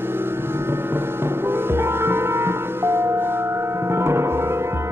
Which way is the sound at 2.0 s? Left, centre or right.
Right.